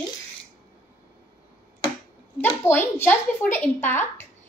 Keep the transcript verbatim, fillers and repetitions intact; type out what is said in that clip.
The point just before the impact.